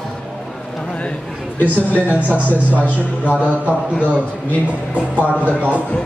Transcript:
Discipline and success, so I should rather come to the main part of the talk.